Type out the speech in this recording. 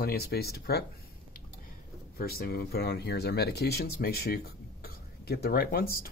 Plenty of space to prep. First thing we would put on here is our medications. Make sure you get the right ones.